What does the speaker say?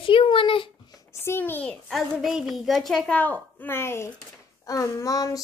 If you want to see me as a baby, go check out my mom's.